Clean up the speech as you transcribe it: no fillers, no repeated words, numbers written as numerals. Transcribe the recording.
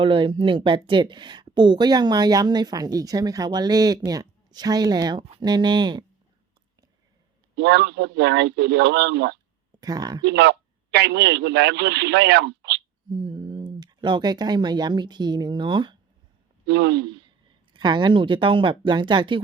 เลย 187 ปู่ก็ยังมาย้ำในฝันอีกใช่ไหมคะว่าเลขเนี่ยใช่แล้วแน่ งั้นเพิ่นจะให้ตัวเดียวนั่นน่ะ ๆ ค่ะ ขึ้นเนาะใกล้มือคุณไหนเพิ่นสิมาย้ำ อืมรอใกล้ๆมาย้ำอีกทีหนึ่งเนาะ อืม ค่ะงั้นหนูจะต้องแบบหลังจากที่